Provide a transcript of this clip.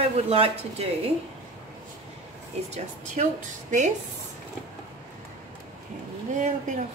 I would like to do is just tilt this a little bit off.